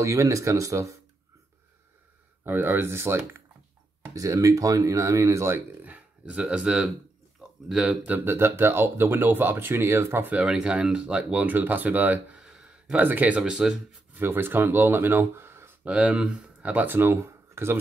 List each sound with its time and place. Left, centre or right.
0.0 s speech: right
2.4 s speech: right
4.1 s speech: right
5.9 s speech: centre
8.3 s speech: right
10.3 s speech: centre
12.4 s a sound: centre
12.9 s speech: right
13.4 s speech: centre
14.1 s speech: right
15.8 s speech: centre; by 17.7 s right